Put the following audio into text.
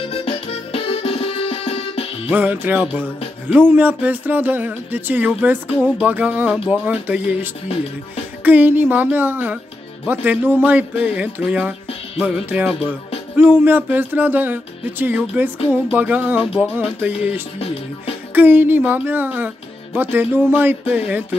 Mă întreabă lumea pe stradă de ce iubesc o vagabondă, ei știe că inima mea bate numai pentru ea. Mă întreabă lumea pe stradă de ce iubesc o vagabondă, ei știe că inima mea bate numai pentru